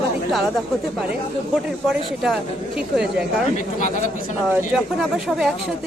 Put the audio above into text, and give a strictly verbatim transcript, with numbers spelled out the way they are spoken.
একটু আলাদা হতে পারে, তো ভোটের পরে সেটা ঠিক হয়ে যায়। কারণ যখন আবার সবাই একসাথে।